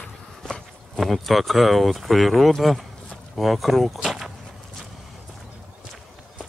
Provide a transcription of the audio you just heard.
Вот такая вот природа вокруг.